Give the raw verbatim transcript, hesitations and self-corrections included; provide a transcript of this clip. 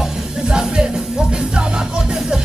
Sem saber o que estava acontecendo.